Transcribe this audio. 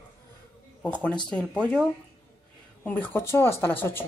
Pues con esto y el pollo, un bizcocho hasta las 8.